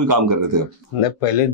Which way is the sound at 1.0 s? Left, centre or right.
Left.